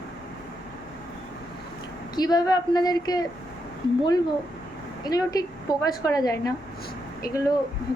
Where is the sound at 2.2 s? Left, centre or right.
Centre.